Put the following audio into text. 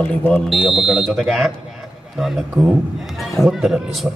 Volleyball ನಿಯಮಗಳ ಜೊತೆಗೆ 4-1ರಲ್ಲಿ.